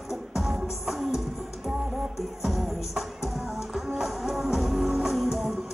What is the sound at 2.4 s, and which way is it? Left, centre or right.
Music, centre.